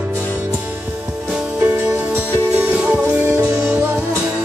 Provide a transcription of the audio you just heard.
I will.